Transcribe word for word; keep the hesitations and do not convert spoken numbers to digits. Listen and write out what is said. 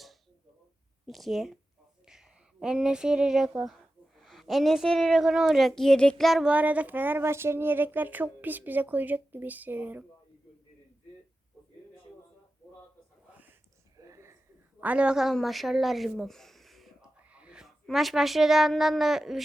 iki. En-Nesyri Dzeko. En-Nesyri Dzeko ne olacak? Yedekler bu arada, Fenerbahçe'nin yedekler çok pis bize koyacak gibi hissediyorum. Hadi bakalım, başarılar Cimbom. Maç başladığından da.